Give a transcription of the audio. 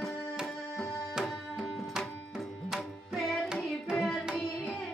Peri peri.